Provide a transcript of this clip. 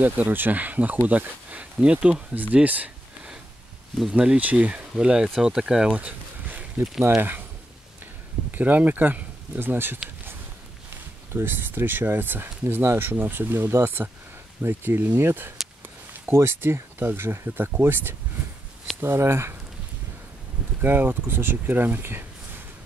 Короче, находок нету. Здесь в наличии валяется вот такая вот лепная керамика, значит, то есть встречается. Не знаю, что нам сегодня удастся найти или нет. Кости, также это кость старая. Вот такая вот кусочек керамики.